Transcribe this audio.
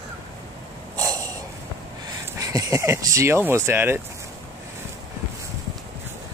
Oh. She almost had it.